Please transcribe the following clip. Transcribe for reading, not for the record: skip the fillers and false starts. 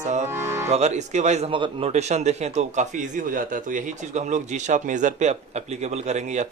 तो अगर इसके वाइज हम अगर नोटेशन देखें तो काफ़ी इजी हो जाता है। तो यही चीज़ को हम लोग G sharp major पे एप्लीकेबल करेंगे या।